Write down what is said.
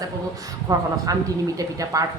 প্ৰভু, ঘৰখনৰ শান্তি নিমিত্তে পিতা প্ৰাৰ্থনা।